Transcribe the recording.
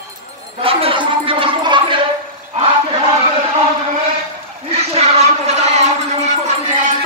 জাতীয় শোক দিবস উপলক্ষে আজকে বাংলাদেশ আওয়ামী যুবলীগ ঈশ্বরগঞ্জ উপজেলা আওয়ামী যুবলীগ কর্তৃক আয়োজিত।